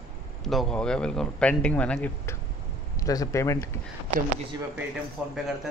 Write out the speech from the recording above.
धोखा हो गया बिल्कुल। पेंडिंग में ना गिफ्ट, जैसे पेमेंट जब हम किसी पे पेटीएम फ़ोन पे करते हैं।